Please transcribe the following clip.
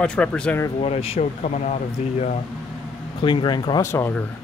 Much representative of what I showed coming out of the clean grain crossauger.